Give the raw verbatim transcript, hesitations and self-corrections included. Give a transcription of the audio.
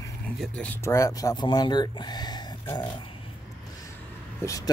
Get the straps out from under it. Uh, it's stuck.